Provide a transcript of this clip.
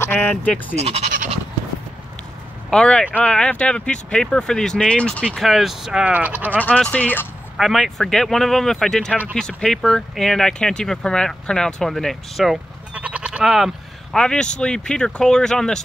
And Dixie. All right, I have to have a piece of paper for these names because honestly, I might forget one of them if I didn't have a piece of paper, and I can't even pronounce one of the names. So, obviously, Peter Kohler's on this